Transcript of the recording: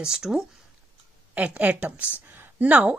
2 atoms. Now